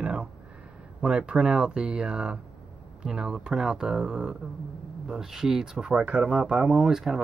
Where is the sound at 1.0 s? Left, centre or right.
Centre.